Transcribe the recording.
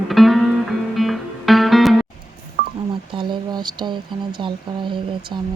আমার তালের রসটা এখানে জাল করা হয়ে গেছে। আমি।